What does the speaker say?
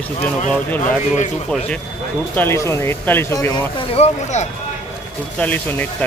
રૂપિયાનો ભાવ છે. લાડવો સુપર છે. 4741 રૂપિયામાં, 4741.